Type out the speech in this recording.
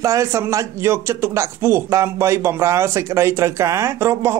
ដែលសម្ដេចយកចិត្តទុកដាក់ខ្ពស់ដើម្បីបម្រើសេចក្តីត្រូវការរបស់